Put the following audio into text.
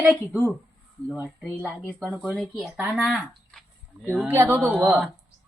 એને કીધું લોટરી લાગી પણ કોઈને કહેતા ના, એવું કહેતો તો.